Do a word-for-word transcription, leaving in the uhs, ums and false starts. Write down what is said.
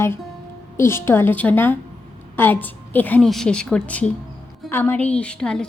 ইষ্ট আলোচনা আজ এখানেই শেষ করছি। আমার এই ইষ্ট আলোচনা।